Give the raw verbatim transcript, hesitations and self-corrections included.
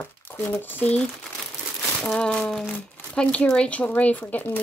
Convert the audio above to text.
Queen of the Sea. Um, thank you, Rachel Ray, for getting me.